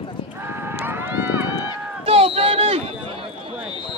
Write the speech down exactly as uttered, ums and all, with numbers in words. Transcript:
Go, baby!